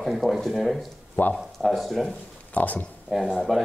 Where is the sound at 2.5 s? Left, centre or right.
Left.